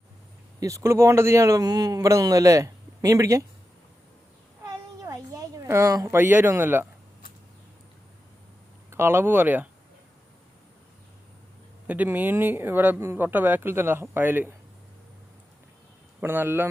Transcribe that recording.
ഈ സ്കൂളിൽ പോകേണ്ടത് ഞാൻ ഇവിടെ നിന്നല്ലേ മീൻ പിടിക്കാൻ? ആ, വയ്യായിരമൊന്നുമല്ല, കളവ് പറയാ. എന്നിട്ട് മീൻ ഇവിടെ തൊട്ട ബാക്കിൽ തന്നെ വയൽ. ഇവിടെ നല്ല.